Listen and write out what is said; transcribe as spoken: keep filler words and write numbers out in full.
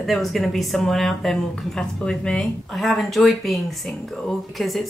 There was gonna be someone out there more compatible with me. I have enjoyed being single because it's